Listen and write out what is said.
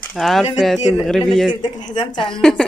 عارفات المغربيات. داك الحزام تاع الموزه.